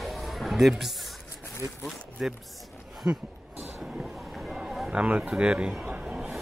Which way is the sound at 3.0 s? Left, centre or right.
Right.